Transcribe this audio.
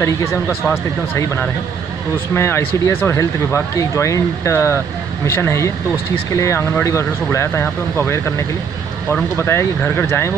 तरीके से उनका स्वास्थ्य एकदम सही बना रहे। तो उसमें ICDS और हेल्थ विभाग की एक जॉइंट मिशन है ये। तो उस चीज़ के लिए आंगनबाड़ी वर्कर्स को बुलाया था यहाँ पे, उनको अवेयर करने के लिए और उनको बताया कि घर घर जाएँ। वो।